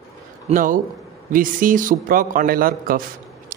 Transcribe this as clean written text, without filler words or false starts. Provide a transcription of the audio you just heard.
Now we see supracondylar cuff.